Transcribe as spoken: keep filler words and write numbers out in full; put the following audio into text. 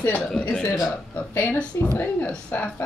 Is it a, is it a, a fantasy thing, a sci-fi?